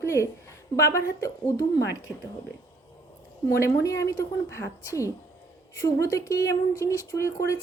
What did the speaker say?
বাবার হাতে উদুম মার খেতে হবে। মনে মনে আমি তখন ভাবছি, সুব্রত কি এমন জিনিস চুরি করেছে?